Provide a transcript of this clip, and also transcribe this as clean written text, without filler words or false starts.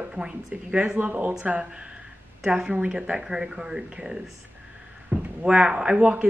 Points. If you guys love Ulta, definitely get that credit card because wow, I walk